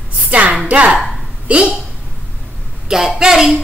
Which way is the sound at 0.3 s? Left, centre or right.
Right.